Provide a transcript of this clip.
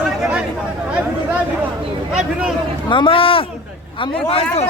মামা, আম্মুর পাইছো?